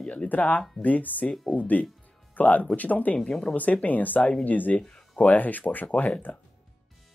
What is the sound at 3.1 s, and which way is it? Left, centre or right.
Speech, centre.